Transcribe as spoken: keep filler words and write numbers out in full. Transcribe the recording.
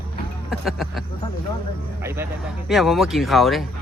ไปไปไปไป เมียผมมากินเขาวเด้